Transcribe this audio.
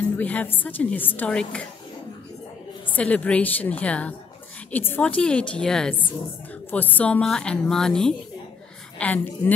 And we have such an historic celebration here. It's 48 years for Soma and Mani and